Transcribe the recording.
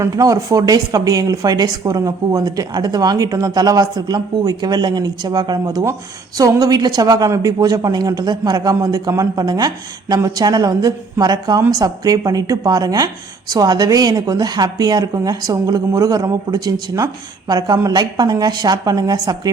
வந்துட்டுனா ஒரு 4 டேஸ்க்கு அப்படி எங்களுக்கு 5 டேஸ்க்கு வருங்க பூ வந்துட்டு. அடுத்து வாங்கிட்டு வந்தோம். தலைவாசலுக்குலாம் பூ வைக்கவே இல்லைங்க இன்னைக்கு செவ்வாய்க்கிழமை அதுவும். ஸோ உங்கள் வீட்டில் செவ்வாய்க்கிழமை எப்படி பூஜை பண்ணீங்கன்றது மறக்காமல் வந்து கமெண்ட் பண்ணுங்கள். நம்ம சேனலை வந்து மறக்காமல் சப்ஸ்கிரைப் பண்ணிவிட்டு பாருங்கள். ஸோ அதவே எனக்கு வந்து ஹாப்பியாக இருக்குங்க. ஸோ உங்களுக்கு முருகர் ரொம்ப பிடிச்சிருந்துச்சின்னா மறக்காமல் லைக் பண்ணுங்கள், ஷேர் பண்ணுங்கள், சப்ஸ்கிரைப்.